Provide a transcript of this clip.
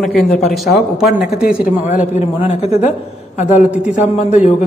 කේන්දර පරීක්ෂාවක්. උපන් නැකතේ සිටම ඔයාලා ඉපදෙන මොන නැකතද අදාළ තිථි සම්බන්ධ යෝග.